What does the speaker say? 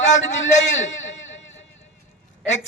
ജില്ലയിൽ.